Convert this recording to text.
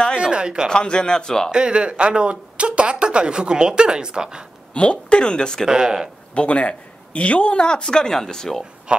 ないの。着てないから。完全なやつは。で、ちょっとあったかい服持ってないんですか？持ってるんですけど、僕ね、異様な暑がりなんですよ。